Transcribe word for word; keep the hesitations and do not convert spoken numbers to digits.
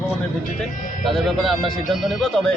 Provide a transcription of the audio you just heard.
প্রমাণের ভিত্তিতে তাদের ব্যাপারে আমরা সিদ্ধান্ত নেব। তবে।